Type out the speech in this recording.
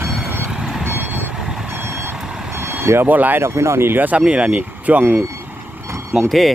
เหลือบ่หลายดอกพี่น้องนี่เหลือซ้ำนี่แหละนี่ช่วง หมองเท